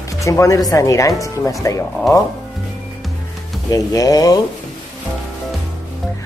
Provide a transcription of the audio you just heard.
キッチンボヌルさんにランチ来ましたよ。イェイイェイ。